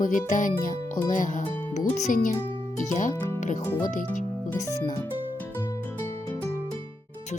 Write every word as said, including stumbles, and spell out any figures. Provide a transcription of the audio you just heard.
Оповідання Олега Буценя «Як приходить весна».